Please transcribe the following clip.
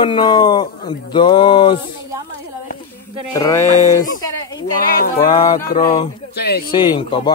1, 2, 3, 4, 5.